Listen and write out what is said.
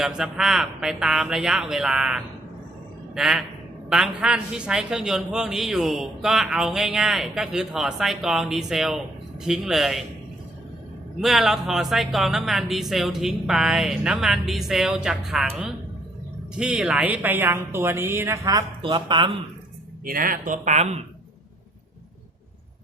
อมสภาพไปตามระยะเวลา นะบางท่านที่ใช้เครื่องยนต์พวกนี้อยู่ก็เอาง่ายๆ ก็คือถอดไส้กรองดีเซลทิ้งเลย เมื่อเราถอดไส้กรองน้ำมันดีเซลทิ้งไป น้ำมันดีเซลจากถัง ที่ไหลไปยังตัวนี้นะครับ ตัวปั๊ม นี่นะตัวปั๊ม